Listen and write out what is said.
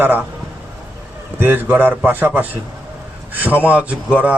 তারা দেশ গড়ার পাশাপাশি সমাজ গড়া।